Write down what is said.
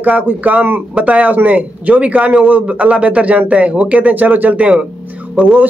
कहा कोई काम बताया उसने, जो भी काम है वो अल्लाह बेहतर जानता है। वो कहते हैं चलो चलते हैं, और वो।